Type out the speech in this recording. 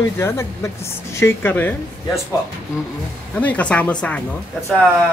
Diyan, nag-shake ka rin? Yes po. Ano yung kasama sa ano? That's a